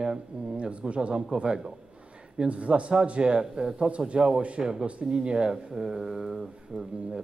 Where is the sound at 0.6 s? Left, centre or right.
Right.